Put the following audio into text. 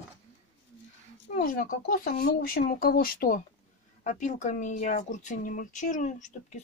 Можно кокосом, ну, в общем, у кого что. Опилками я огурцы не мульчирую, чтобы